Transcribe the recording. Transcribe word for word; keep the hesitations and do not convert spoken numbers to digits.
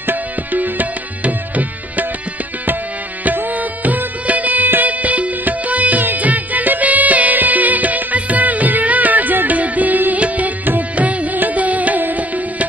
کوئی جاگل میرے اساں ملنا جگ دی تے کو کہیں دے۔